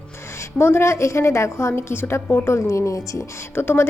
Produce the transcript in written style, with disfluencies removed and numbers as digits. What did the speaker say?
বন্ধুরা, এখানে দেখো আমি কিছুটা পটল নিয়ে নিয়েছি। তো তোমাদের